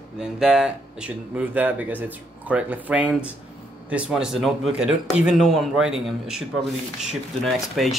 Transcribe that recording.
Then that, I shouldn't move that because it's correctly framed. This one is the notebook. I don't even know what I'm writing. I should probably shift to the next page.